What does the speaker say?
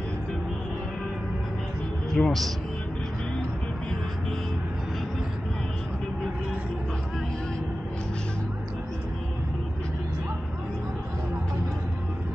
Frumos.